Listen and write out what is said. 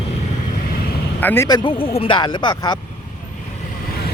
อันนี้เป็นผู้ควบคุมด่านหรือเปล่าครับ